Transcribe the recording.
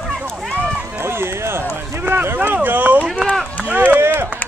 Oh, yeah. Give it up, There we go. Give it up. Yeah.